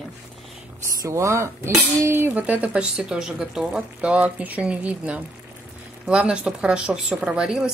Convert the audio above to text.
Все. И вот это почти тоже готово. Так, ничего не видно. Главное, чтобы хорошо все проварилось.